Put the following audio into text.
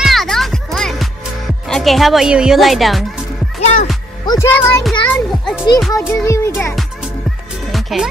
Yeah, that was fun. Okay, how about you? You lie down. Yeah, we'll try lying down. Let's see how dizzy we get. Okay.